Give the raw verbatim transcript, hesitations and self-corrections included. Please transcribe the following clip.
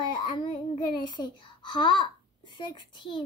I'm gonna say hot sixteen.